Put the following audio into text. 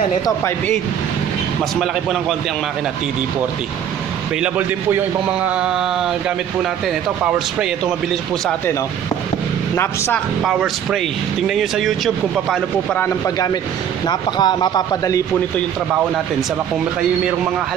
Ito 5.8. Mas malaki po ng konti ang makina, TD40. Available din po yung ibang mga gamit po natin. Ito power spray, ito mabilis po sa atin, no? Knapsack power spray. Tingnan niyo sa YouTube kung paano po paraan ng paggamit. Mapapadali po nito yung trabaho natin. Sa kung kayo mayroong mga